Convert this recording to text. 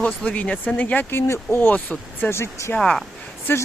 Благословіння, це ніякий не осуд, це життя. Це